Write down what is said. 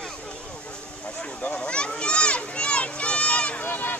I sure don't. I don't know.